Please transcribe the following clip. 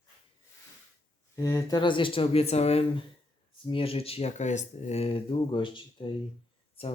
Teraz jeszcze obiecałem zmierzyć, jaka jest długość tej całej.